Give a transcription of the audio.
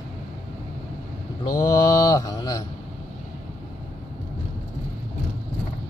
Lúa hẳn nè.